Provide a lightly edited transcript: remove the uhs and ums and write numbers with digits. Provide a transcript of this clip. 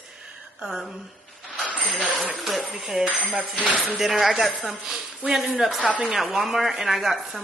Put it up in a clip because I'm about to make some dinner. I got some, we ended up stopping at Walmart and I got some.